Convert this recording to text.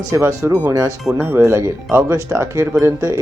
सेवा सुरू होण्यास पुन्हा वेळ लागेल. ऑगस्ट अखेरपर्यंत.